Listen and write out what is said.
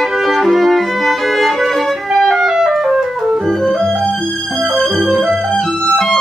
(no speech)